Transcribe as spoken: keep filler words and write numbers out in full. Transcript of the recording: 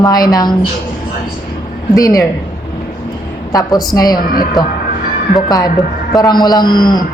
Kumain ng dinner. Tapos ngayon, ito, avocado. Parang walang.